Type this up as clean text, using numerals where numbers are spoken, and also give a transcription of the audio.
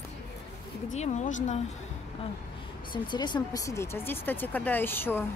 Где можно с интересом посидеть. А здесь, кстати, когда еще